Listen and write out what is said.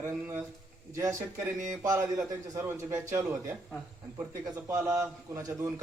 कारण ज्या शेतकऱ्यांनी पाला दिला त्यांच्या सर्वांच्या बॅच चालू होत्या आणि प्रत्येकाचा पाला कुणाच्या दोन.